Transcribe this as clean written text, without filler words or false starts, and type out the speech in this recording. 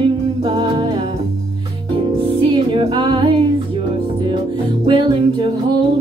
By. I can see in your eyes you're still willing to hold.